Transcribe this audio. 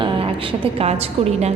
একসাথে কাজ করি না।